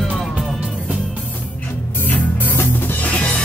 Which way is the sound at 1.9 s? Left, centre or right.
Left.